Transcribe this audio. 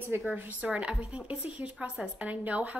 To the grocery store and everything, it's a huge process, and I know how